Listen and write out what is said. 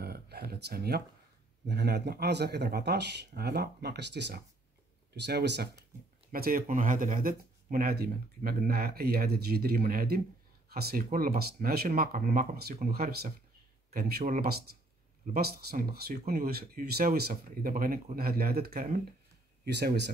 الحالة الثانية، إذن هنا عندنا a زائد 14 على ناقص 9 تساوي صفر. متى يكون هذا العدد منعدما؟ كما قلنا أي عدد جذري منعدم خاص يكون البسط ماشي المقام، المقام خاص يكون يخالف صفر. كنمشيو للبسط، البسط خاص يكون يساوي صفر إذا بغينا يكون هذا العدد كامل يساوي صفر.